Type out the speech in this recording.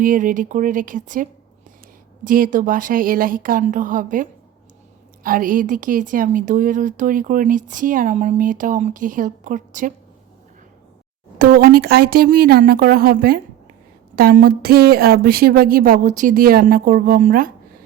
Ready করে রেখেছে, যেহেতু বাসায় এলাহি কাণ্ড হবে। আর এইদিকে এই যে আমি দই তৈরি করে নিচ্ছি, আর আমার মেয়েটাও আমাকে হেল্প করছে। তো অনেক আইটেমই রান্না করা হবে, তার মধ্যে বেশিরভাগই বাবুর্চি দিয়ে রান্না করব আমরা।